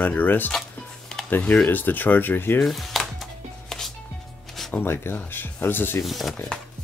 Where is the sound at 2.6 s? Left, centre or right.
Centre.